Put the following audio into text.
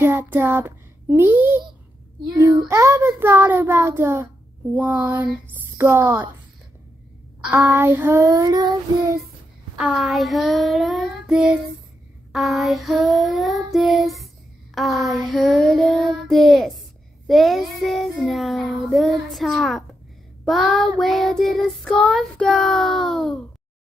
Kept up. Me? You ever thought about the one scarf? I heard of this, I heard of this, I heard of this, I heard of this. This is now the top. But where did the scarf go?